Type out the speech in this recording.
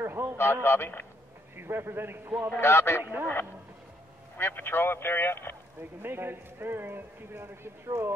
Her home Copy. She's representing Squaw Valley Copy. Mountains. We have patrol up there yet? Making nice turns, keeping it under control.